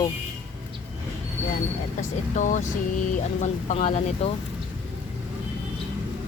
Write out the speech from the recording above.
Yan. Eh, tas ito si, ano man pangalan nito?